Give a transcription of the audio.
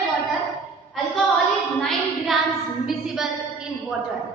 Water. Alcohol is 9 grams miscible in water.